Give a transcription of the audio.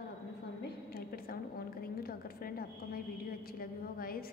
और अपने फ़ोन में dial pad sound on करेंगे। तो अगर फ्रेंड आपको हमारी वीडियो अच्छी लगी हो गाइस।